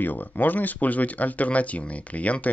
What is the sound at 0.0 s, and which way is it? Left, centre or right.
Speech, left.